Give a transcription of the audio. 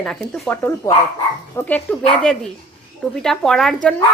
না, কিন্তু পটল পরে। ওকে একটু বেঁধে দিই টুপিটা পরার জন্য।